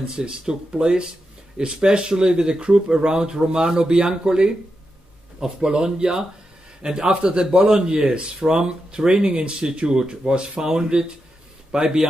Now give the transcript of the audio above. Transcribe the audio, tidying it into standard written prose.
Took place, especially with a group around Romano Biancoli of Bologna, and after the Bolognese from Training Institute was founded by